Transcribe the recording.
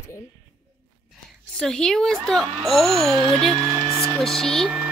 So here was the old squishy.